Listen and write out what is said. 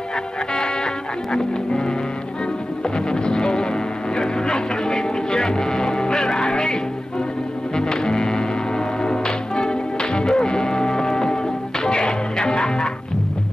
So you're wrestle me with you, Harry?